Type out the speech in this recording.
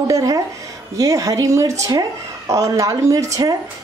Powder है, ये हरी मिर्च है और लाल मिर्च है।